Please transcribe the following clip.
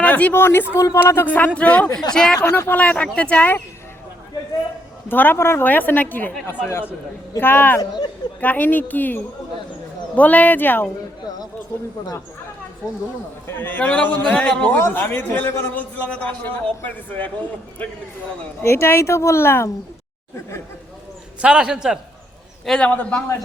জীবন school পলাতক ছাত্র, সে এখনো পলায় থাকতে চায়। ধরা পড়ার ভয় আছে নাকি রে? কার কাহিনী কি বলে যাও। ক্যামেরা বন্ধ। আমি জুয়েলের কথা বলছিলাম না, তখন অফ করে দিছো, এখন কিন্তু কিছু বলা যাবে না। এটাই তো বললাম। স্যার আসেন স্যার, এই যে আমাদের বাংলায়।